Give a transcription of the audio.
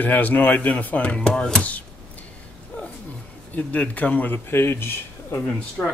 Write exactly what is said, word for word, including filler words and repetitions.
It has no identifying marks. It did come with a page of instructions.